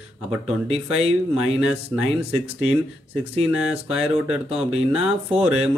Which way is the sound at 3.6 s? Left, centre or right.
Centre.